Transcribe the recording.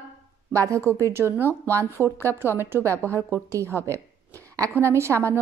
বাঁধাকপির জন্য 1/4 cup tomato ব্যবহার করতেই হবে। এখন আমি সামান্য